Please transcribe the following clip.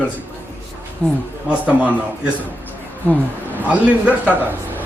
ಸಿಕ್ತು. ಮಾಸ್ತಮ್ಮ ಅನ್ನೋ ಹೆಸರು. ಅಲ್ಲಿಂದ ಸ್ಟಾರ್ಟ್ ಆಗುತ್ತೆ.